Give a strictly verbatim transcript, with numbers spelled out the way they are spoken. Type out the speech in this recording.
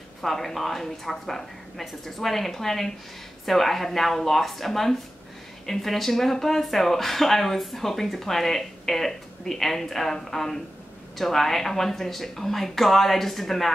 Father-in-law, and we talked about my sister's wedding and planning. So I have now lost a month in finishing the chuppah, so I was hoping to plan it at the end of um, July. I want to finish it. Oh my god, I just did the math.